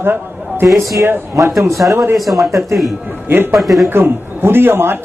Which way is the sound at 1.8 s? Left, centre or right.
Right.